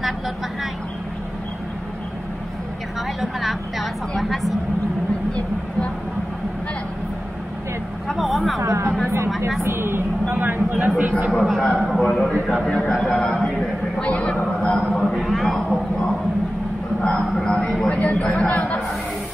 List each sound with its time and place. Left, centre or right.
3.2 s a woman's voice: centre
8.1 s a woman's voice: centre
8.5 s a woman's voice: right
9.6 s a man's voice: right
11.2 s a woman's voice: centre
12.6 s speech: centre
12.9 s a woman's voice: centre
13.6 s a sound: centre
14.9 s speech: centre
15.1 s a woman's voice: centre
17.5 s a man's voice: centre
18.2 s speech: centre
18.5 s a man's voice: left